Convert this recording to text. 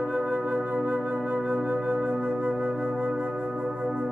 (no speech)